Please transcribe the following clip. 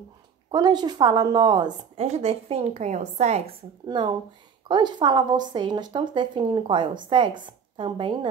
Quando a gente fala nós, a gente define quem é o sexo? Não. Quando a gente fala vocês, nós estamos definindo qual é o sexo? Também não.